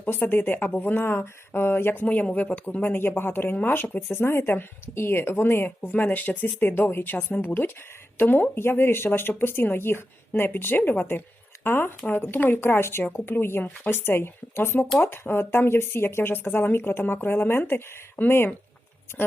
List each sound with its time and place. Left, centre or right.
0.0 s speech: left
2.0 s speech: left
2.8 s speech: left
4.2 s speech: left